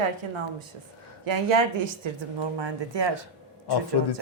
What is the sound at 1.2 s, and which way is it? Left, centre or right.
Speech, right.